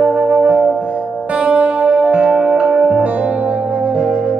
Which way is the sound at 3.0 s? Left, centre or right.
Right.